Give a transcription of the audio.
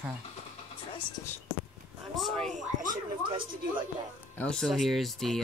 Trust issue. I'm sorry, I shouldn't have tested you like that. Also, here's the